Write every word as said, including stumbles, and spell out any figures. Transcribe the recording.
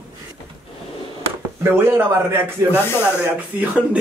Me voy a grabar reaccionando a la reacción de